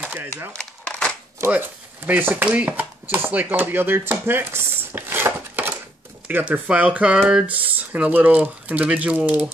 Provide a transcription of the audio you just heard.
These guys out. But basically, just like all the other 2-packs, they got their file cards and a little individual